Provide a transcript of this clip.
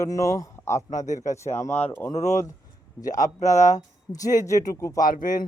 জন্য আপনাদের কাছে আমার অনুরোধ যে আপনারা যে যেটুকু পারবেন।